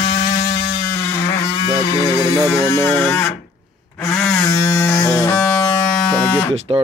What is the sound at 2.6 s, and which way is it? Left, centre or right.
Speech, centre.